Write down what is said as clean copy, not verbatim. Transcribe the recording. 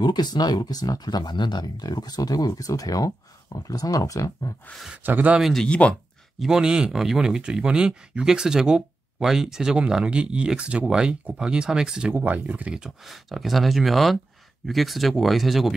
요렇게 쓰나 요렇게 쓰나 둘 다 맞는 답입니다. 요렇게 써도 되고 요렇게 써도 돼요. 둘 다 상관없어요. 자, 그 다음에 이제 2번. 2번이 여기 있죠. 2번이 6x제곱 y 세제곱 나누기 2x제곱 y 곱하기 3x제곱 y 이렇게 되겠죠. 자, 계산해주면 6x제곱 y 세제곱.